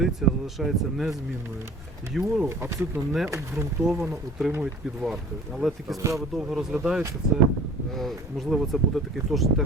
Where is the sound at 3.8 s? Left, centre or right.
Centre.